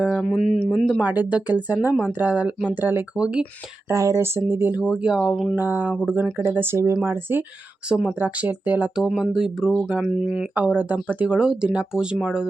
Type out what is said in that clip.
ಮುಂದೆ ಮಾಡಿದ್ದ ಕೆಲಸನ ಮಂತ್ರಾಲಯಕ್ಕೆ ಹೋಗಿ ರಾಯರ ಸನ್ನಿಧಿಯಲ್ಲಿ ಹೋಗಿ ಅವನ್ನ ಹುಡುಗನ ಕಡೆದ ಸೇವೆ ಮಾಡಿಸಿ, ಸೊ ಮಂತ್ರಾಕ್ಷತೆ ಎಲ್ಲ ತೊಗೊಂಬಂದು ಇಬ್ಬರು ಅವರ ದಂಪತಿಗಳು ದಿನ ಪೂಜೆ ಮಾಡೋದು.